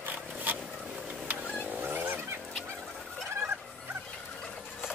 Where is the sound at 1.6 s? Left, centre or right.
Right.